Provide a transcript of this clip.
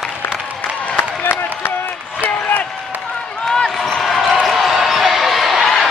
Give it to him! Shoot it!